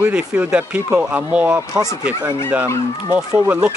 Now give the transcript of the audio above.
Really feel that people are more positive and more forward-looking.